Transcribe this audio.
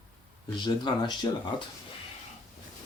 Że 12 lat.